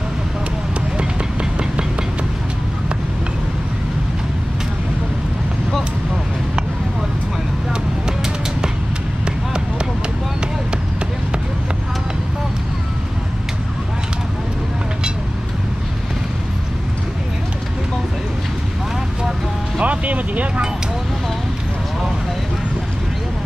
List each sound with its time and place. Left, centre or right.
0.7 s run: right
9.2 s a sound: right
19.8 s vehicle: right